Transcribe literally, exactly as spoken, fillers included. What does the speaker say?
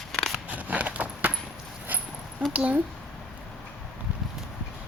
Okay.